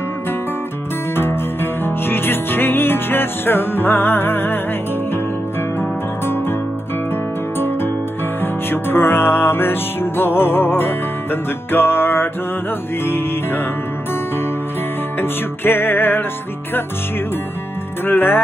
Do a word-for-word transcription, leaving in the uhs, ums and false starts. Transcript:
She just changes her mind. She'll promise you more than the Garden of Eden, and she'll carelessly cut you and laugh.